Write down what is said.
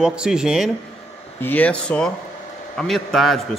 Oxigênio e é só a metade, pessoal.